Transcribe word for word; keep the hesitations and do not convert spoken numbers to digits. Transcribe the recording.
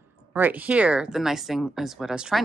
Right here, the nice thing is what I was trying